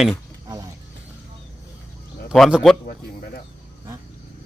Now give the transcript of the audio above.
นี่ อะไร ถอนสะกด ตัวจริงไปแล้ว ฮะ